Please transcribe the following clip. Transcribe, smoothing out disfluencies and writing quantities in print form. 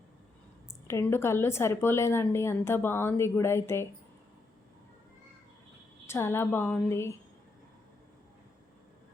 రెండు కళ్ళు సరిపోలేదండి, అంత బాగుంది గుడి అయితే, చాలా బాగుంది.